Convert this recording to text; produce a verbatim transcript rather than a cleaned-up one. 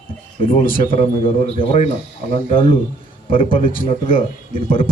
వెలువోలు సీతారామయ్య గారు లేదా ఎవరైనా అలాంటి వాళ్ళు పరిపాలించినట్టుగా దీన్ని పరిపాలన.